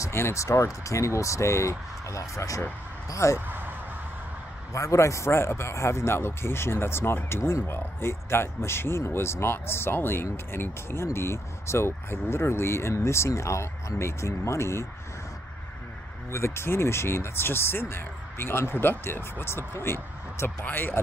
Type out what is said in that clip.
And it's dark, the candy will stay a lot fresher. But why would I fret about having that location that's not doing well? That machine was not selling any candy, so I literally am missing out on making money with a candy machine that's just sitting there being unproductive. What's the point? To buy